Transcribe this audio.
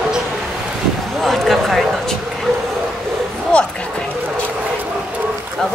Вот какая доченька. Вот какая доченька.